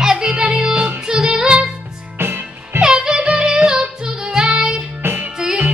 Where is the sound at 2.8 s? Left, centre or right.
Centre.